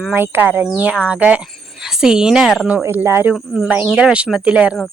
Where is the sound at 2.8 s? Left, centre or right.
Right.